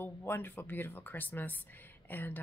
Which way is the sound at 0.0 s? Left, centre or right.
Left.